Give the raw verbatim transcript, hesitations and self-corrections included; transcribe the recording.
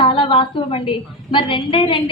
చాలా వాస్తవం అండి. మరి రెండే రెండు.